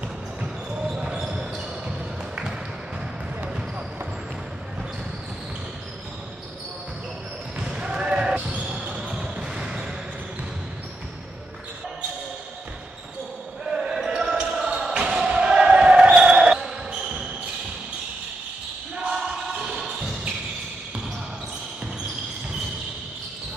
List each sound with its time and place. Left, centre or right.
0.4 s basketball bounce: centre
7.6 s basketball bounce: centre
13.7 s basketball bounce: centre
19.0 s basketball bounce: centre